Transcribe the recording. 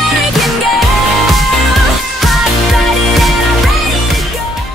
American girl, hot-blooded and I'm ready to go.